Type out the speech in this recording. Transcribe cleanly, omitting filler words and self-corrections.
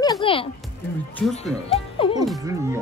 300円。めっちゃ安くない？これ普通にいいやん。